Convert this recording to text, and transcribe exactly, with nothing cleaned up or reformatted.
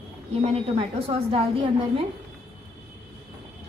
ये मैंने tomato sauce डाल दी अंदर में।